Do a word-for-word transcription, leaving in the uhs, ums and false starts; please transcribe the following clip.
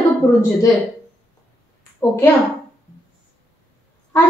புரிஞ்சுது. ஓகே.